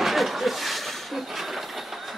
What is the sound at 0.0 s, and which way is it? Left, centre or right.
Train, centre.